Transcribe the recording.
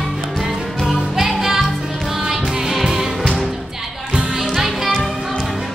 No better off without me, my pen. Don't dab your eye, my pen.